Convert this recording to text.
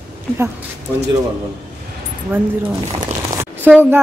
Yeah. 1011. 101. So.